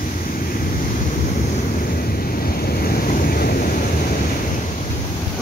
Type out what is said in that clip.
(no speech)